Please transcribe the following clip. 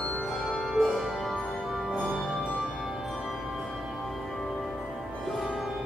(no speech)